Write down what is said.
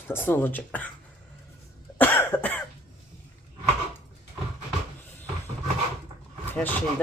Nasıl olacak? Her şeyden.